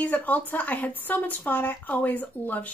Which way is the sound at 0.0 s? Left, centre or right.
Left.